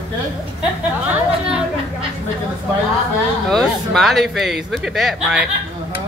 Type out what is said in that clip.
Okay? Making a smiley face. Oh, smiley face. Look at that, Mike.